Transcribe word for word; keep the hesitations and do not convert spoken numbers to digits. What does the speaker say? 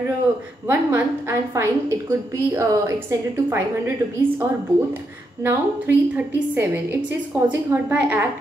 uh, one month and fine, it could be uh, extended to five hundred rupees or both. Now three thirty-seven, it says causing hurt by act.